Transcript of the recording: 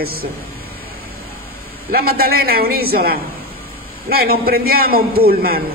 La Maddalena è un'isola, noi non prendiamo un pullman.